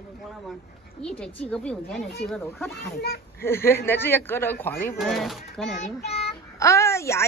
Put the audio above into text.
你这几个不用捡，这几个都可大了。那直接搁这筐里不？搁那里吧。哎呀。